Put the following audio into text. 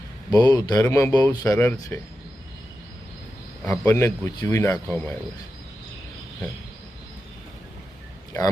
બહુ ધર્મ બહુ સરળ છે, આપણને ગૂંચવી નાખવામાં આવ્યો છે.